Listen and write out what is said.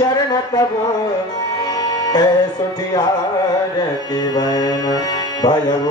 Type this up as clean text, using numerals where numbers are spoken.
चरण तब कै सुठियार की वैन भयउ।